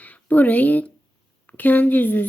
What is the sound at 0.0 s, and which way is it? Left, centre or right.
Speech, left.